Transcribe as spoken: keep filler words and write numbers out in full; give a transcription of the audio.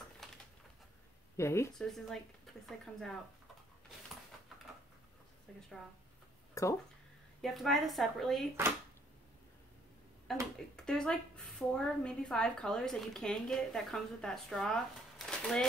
Yay. So this is like, this like comes out. It's like a straw. Cool. You have to buy this separately. Um, there's like four, maybe five colors that you can get that comes with that straw lid.